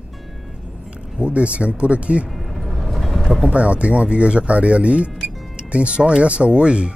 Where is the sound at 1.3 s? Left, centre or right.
Right.